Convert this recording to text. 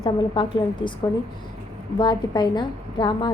తమలపాకులను తీసుకొని వాటిపైన రామ.